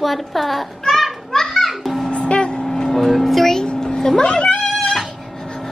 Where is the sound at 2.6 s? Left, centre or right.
Centre.